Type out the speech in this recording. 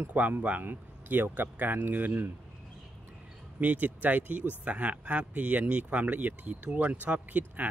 ความหวังเกี่ยวกับการเงิน มีจิตใจที่อุตสาหะภาคเพียร มีความละเอียดถี่ถ้วน ชอบคิดอ่าน